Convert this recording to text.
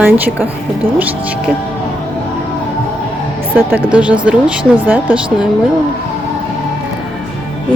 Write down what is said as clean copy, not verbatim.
Диванчиках подушечки. Все так дуже зручно, затишно і мило.